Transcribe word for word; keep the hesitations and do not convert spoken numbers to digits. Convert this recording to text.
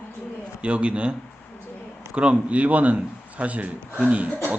여기는? 그럼 일 번은 사실 근이.